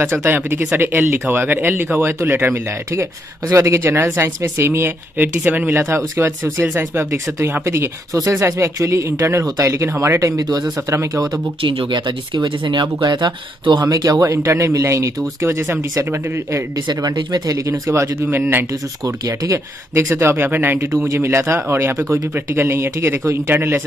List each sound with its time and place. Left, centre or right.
0.0 s speech: right
5.8 s speech: right
11.9 s speech: right
13.7 s speech: right
14.2 s speech: right
16.7 s speech: right
17.6 s speech: right
18.3 s speech: right
19.0 s speech: right